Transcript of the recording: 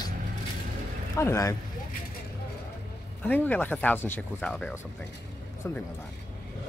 I don't know. I think we'll get like 1,000 shekels out of it or something. Something like that.